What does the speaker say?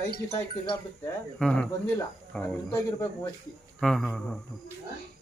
5 ದಿವಸ ಆಯ್ತು ತಿರ್ಗಾಬಿಡುತ್ತೆ, ಬಂದಿಲ್ಲ. ನಿಂತೋಗಿರ್ಬೇಕು ಮೋಸ್ಟ್ಲಿ. ಹಾಂ ಹಾಂ ಹಾಂ ಹಾಂ.